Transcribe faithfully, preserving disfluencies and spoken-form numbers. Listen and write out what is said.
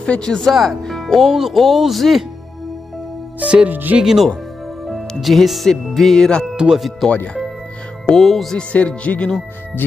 Profetizar, ou, ouse ser digno de receber a tua vitória. Ouse ser digno de